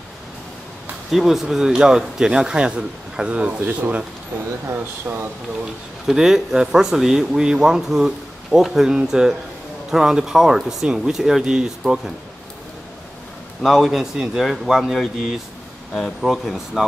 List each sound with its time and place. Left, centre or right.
1.1 s speech: centre
4.6 s speech: right
6.0 s speech: centre
13.6 s speech: centre